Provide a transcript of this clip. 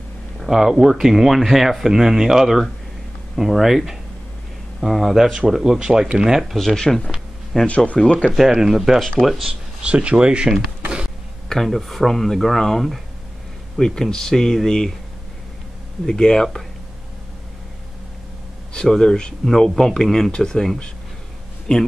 Working one half and then the other. All right, that's what it looks like in that position. And so if we look at that in the best lit situation, kind of from the ground, we can see the gap, so there's no bumping into things. In